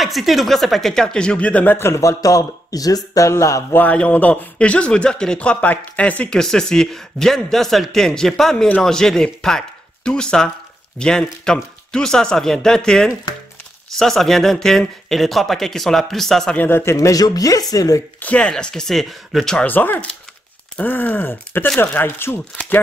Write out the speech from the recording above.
Excité d'ouvrir ce paquet de cartes que j'ai oublié de mettre le Voltorb juste là, voyons donc. Et juste vous dire que les trois packs ainsi que ceci viennent d'un seul tin. J'ai pas mélangé les packs. Tout ça vient comme tout ça, ça vient d'un tin. Ça, ça vient d'un tin. Et les trois paquets qui sont là, plus ça, ça vient d'un tin. Mais j'ai oublié c'est lequel. Est-ce que c'est le Charizard? Ah, peut-être le Raichu.